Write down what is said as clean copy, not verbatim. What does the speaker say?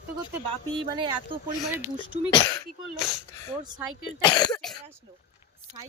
করতে করতে বাপি মানে এত পরিমাণে দুষ্টুমি করে কি করলো, ওর সাইকেলটা চলে আসলো।